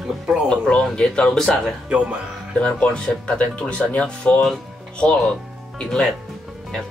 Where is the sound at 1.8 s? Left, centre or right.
Centre.